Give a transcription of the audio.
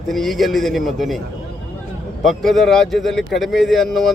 ಈಗೆಲ್ಲಿದೆ ನಿಮ್ಮ ಧ್ವನಿ? ಪಕ್ಕದ ರಾಜ್ಯದಲ್ಲಿ ಕಡಿಮೆ ಇದೆ ಅನ್ನುವ.